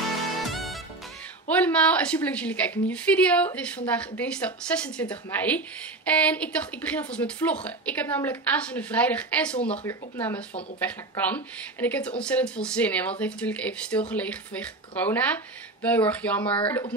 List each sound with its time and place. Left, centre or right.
0.4 s music: centre
1.5 s a woman's voice: centre